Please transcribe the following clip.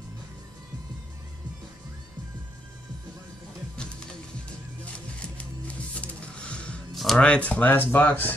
All right, last box.